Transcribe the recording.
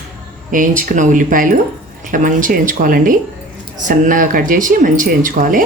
వేయించుకున్న ఉల్లిపాయలు ఇట్లా మంచిగా వేయించుకోవాలండి. సన్నగా కట్ చేసి మంచిగా వేయించుకోవాలి.